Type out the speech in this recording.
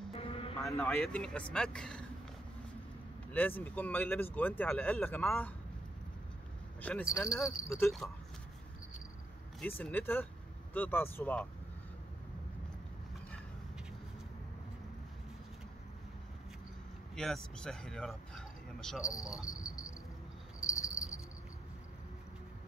مع النوعيات دي من الأسماك لازم يكون لابس جوانتي على الأقل يا جماعة، عشان اسنانها بتقطع، دي سنتها تقطع الصباع. يا مسهل يا رب، يا ما شاء الله.